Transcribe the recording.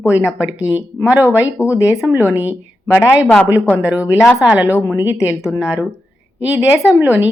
పోయినప్పటికీ మరోవైపు దేశంలోని బడాయి బాబులు కొందరు విలాసాలలో మునిగి తేలుతున్నారు. ఈ దేశంలోని